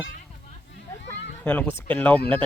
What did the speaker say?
เพื่อนกูสิเป็นลมนะ